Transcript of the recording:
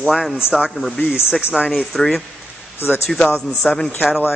Len, stock number B6983. This is a 2007 Cadillac.